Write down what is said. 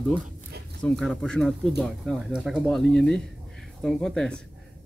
Sou um cara apaixonado por dog. Então, já tá com a bolinha ali. Então acontece.